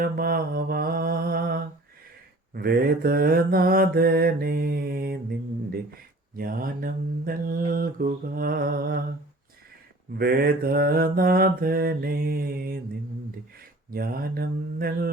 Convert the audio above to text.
മാവാ. വേദനാഥനെ നിന്റെ ജ്ഞാനം നൽകുക. വേദനാഥനെ നിന്റെ ജ്ഞാനം.